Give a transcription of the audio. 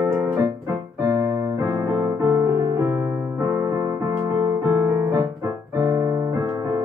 (no speech)